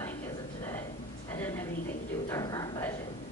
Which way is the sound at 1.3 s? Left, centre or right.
Centre.